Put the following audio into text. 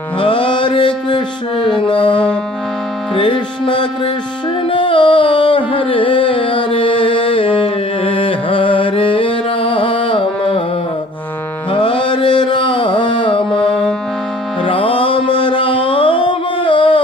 Hare Krishna, Krishna Krishna, Hare Hare, Hare Rama, Hare Rama, Rama Rama.